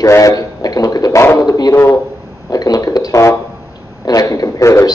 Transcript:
Drag, I can look at the bottom of the beetle, I can look at the top, and I can compare their